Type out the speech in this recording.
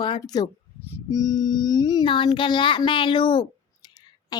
ความสุข นอนกันละแม่ลูก